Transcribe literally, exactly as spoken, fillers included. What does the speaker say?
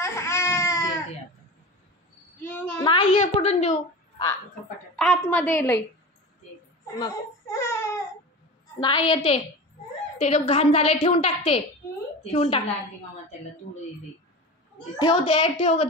दे दे आता. नाही आहे, कुठून देऊ? आ- कपाटात. आतमध्ये लई. दे. नको, नाही येते ते लोक घाण झाले, ठेवून टाकते. ठेवून टाक. लागली मामा त्याला, धूळ येते. ठेवते, ठेव.